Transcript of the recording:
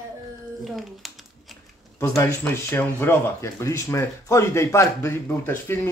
Poznaliśmy się w Rowach, jak byliśmy w Holiday Park, był też filmik.